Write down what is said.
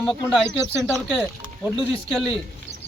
అమ్మకుండా ఐకేపీ సెంటర్కే వడ్లు తీసుకెళ్ళి.